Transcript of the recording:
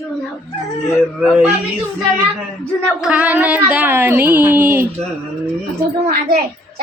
ये रईसी है. खानदानी. तो माझे.